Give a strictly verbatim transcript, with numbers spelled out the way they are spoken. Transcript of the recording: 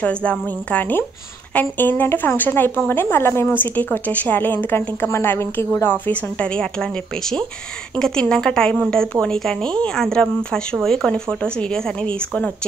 వద్దాము ఇంకా అని. అండ్ ఏంటంటే ఫంక్షన్ అయిపోగానే మళ్ళీ మేము సిటీకి వచ్చేసేయాలి, ఎందుకంటే ఇంకా మా నవీన్కి కూడా ఆఫీస్ ఉంటుంది అట్లా అని చెప్పేసి. ఇంకా తిన్నాక టైం ఉండదు పోనీ, కానీ అందరం ఫస్ట్ పోయి కొన్ని ఫొటోస్ వీడియోస్ అన్నీ తీసుకొని వచ్చే.